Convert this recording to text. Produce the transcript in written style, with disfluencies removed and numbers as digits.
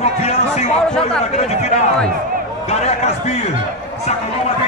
Confiança e o apoio na grande final. Carecas Beer, Sacolão.